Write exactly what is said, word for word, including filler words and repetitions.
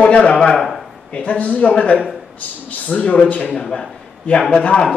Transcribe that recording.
国家怎么办啊？哎，他就是用那个石油的钱怎么办？养了他很多。